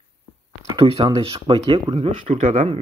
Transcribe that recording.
То есть андай шықпайды, иә, көрдіңіз ба? Үш төрт адам.